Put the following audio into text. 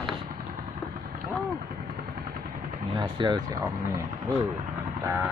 Ini hasil si Om nih. Mantap.